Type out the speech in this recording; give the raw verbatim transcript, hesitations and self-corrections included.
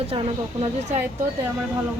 চায় না কখনো। যদি চাইতো তাই আমার ভালো।